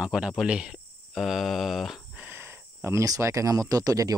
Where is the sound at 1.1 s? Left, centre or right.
Centre.